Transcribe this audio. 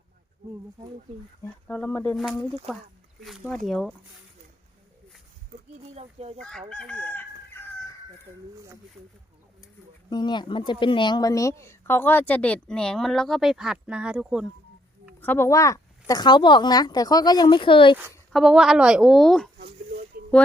นี่นะคะ FC เดี๋ยวเรามาเดินทางนี้ดีกว่า ว่าเดี๋ยว เมื่อกี้นี้เราเจอเจ้าของเขาอยู่ แต่ตรงนี้เราไม่เจอเจ้าของเขาอยู่ นี่เนี่ยมันจะเป็นแหนงแบบนี้ เขาก็จะเด็ดแหนงมันแล้วก็ไปผัดนะคะ ทุกคน เขาบอกว่า แต่เขาบอกนะ แต่เขาก็ยังไม่เคย เขาบอกว่าอร่อยโอ้ ทำเป็นรั้วกิน